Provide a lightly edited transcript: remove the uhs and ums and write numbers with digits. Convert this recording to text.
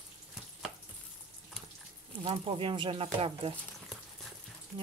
Wam powiem, że naprawdę.